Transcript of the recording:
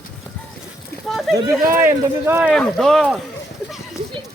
Добігаємо, добігаємо до.